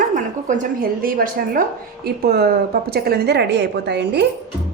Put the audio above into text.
మనకు కొంచెం హెల్దీ వర్షన్లో ఈ పప్పు చెక్కలు అనేది రెడీ అయిపోతాయండి.